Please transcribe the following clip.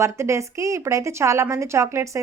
బర్త్డేస్కి ఇప్పుడైతే చాలా మంది చాక్లెట్స్.